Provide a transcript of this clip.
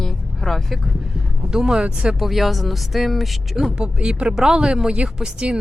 Графік. Думаю, це пов'язано з тим, що, ну, і прибрали моїх постійних.